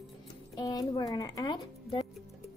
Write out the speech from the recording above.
And we're gonna add the.